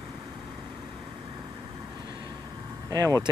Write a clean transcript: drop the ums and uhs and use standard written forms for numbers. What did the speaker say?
And we'll take